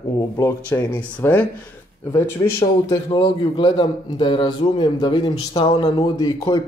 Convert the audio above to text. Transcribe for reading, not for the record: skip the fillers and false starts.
U blockchain i sve, već više ovu tehnologiju gledam da je razumijem, da vidim šta ona nudi i koji